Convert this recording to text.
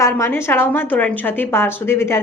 માન્ય શાળાઓમાં ધોરણ 6થી 12 સુધી વિદ્યાર્થી.